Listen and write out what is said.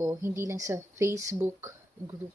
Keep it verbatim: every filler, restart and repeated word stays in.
Hindi lang sa Facebook group.